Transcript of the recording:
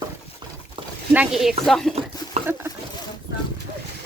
นางเอกซ่อง